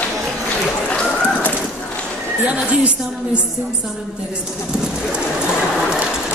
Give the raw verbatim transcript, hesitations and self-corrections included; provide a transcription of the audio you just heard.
Я надіюсь, там не з цим самим текстом.